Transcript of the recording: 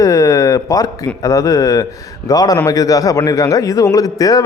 Parking, அதாவது garden அமைக்கிறதுக்காக பண்ணியிருக்காங்க. இது உங்களுக்கு தேவை.